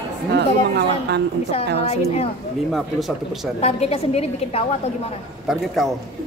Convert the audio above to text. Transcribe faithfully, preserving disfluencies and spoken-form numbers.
Uh, lu mengalahkan untuk L Bisa ngalahin sendiri? L. lima puluh satu persen. Targetnya sendiri bikin K O atau gimana? Target K O.